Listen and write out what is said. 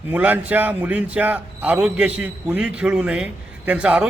मुलांच्या मुलींच्या आरोग्याशी कुणी खेळू नये, त्यांचं आरोग्य.